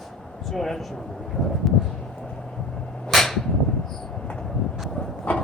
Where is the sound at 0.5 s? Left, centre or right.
Centre.